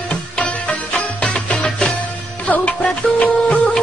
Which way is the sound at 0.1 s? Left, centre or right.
Left.